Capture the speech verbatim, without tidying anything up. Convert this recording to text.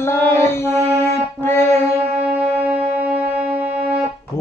लाई पे।